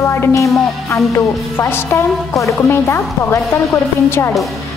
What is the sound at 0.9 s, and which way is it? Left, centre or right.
Music, left.